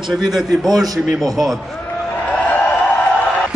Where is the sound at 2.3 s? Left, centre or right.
Left.